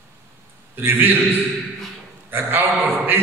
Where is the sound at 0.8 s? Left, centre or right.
Right.